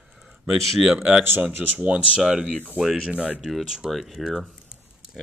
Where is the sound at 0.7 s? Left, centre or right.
Centre.